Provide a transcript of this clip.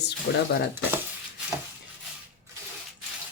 ಕೂಡ ಬರುತ್ತೆ.